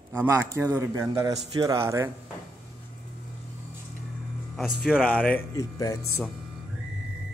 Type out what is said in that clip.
La macchina dovrebbe andare a sfiorare il pezzo.